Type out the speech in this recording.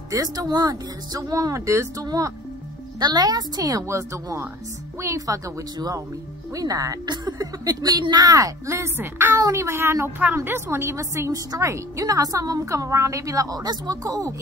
This the one, this the one, this the one. The last 10 was the ones. We ain't fucking with you, homie. We not. We not. Listen, I don't even have no problem. This one even seems straight. You know how some of them come around, they be like, oh, this one cool.